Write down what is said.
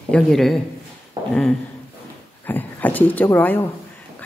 여기를 같이 이쪽으로 와요.